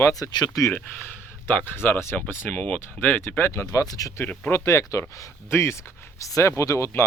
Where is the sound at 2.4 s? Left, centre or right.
Centre.